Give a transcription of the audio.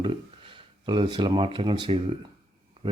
அல்லது சில மாற்றங்கள் செய்து.